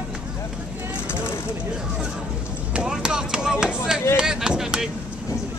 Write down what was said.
Let's go, Jake.